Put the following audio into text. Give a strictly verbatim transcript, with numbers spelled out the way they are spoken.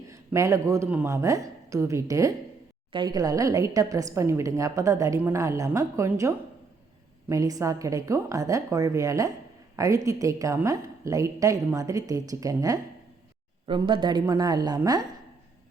மேலே கோதுமை மாவை தூவிட்டு கைகளால் லைட்டாக ப்ரெஸ் பண்ணி விடுங்க. அப்போ தான் தடிமனாக இல்லாமல் கொஞ்சம் மெலிசாக கிடைக்கும். அதை குழவியால் அழுத்தி தேய்க்காமல் லைட்டாக இது மாதிரி தேய்ச்சிக்கங்க. ரொம்ப தடிமனாக இல்லாமல்.